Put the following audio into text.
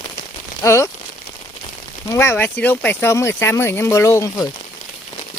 เออ มึงว่าว่าสิลงไปสองมื้อสามมื้อยังบ่ลงเพิ่น